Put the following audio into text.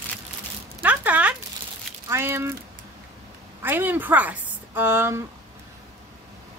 Not bad. I am impressed.